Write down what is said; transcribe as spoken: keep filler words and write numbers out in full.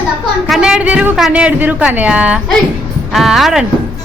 కన్నేడు తిరుగు, కన్నేడు తిరుగు, కన్నయ్య. ఆ, ఆడండి.